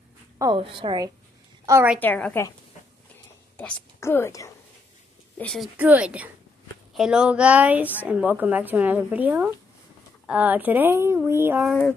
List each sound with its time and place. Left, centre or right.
0.4 s a woman's voice: centre
2.0 s a woman's voice: centre
3.5 s a woman's voice: centre
5.4 s a woman's voice: centre